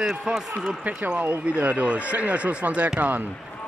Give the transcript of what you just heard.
Pfosten, so Pech aber auch wieder durch. Schöner Schuss von Serkan.